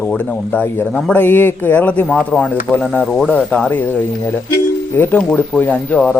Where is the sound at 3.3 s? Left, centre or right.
Centre.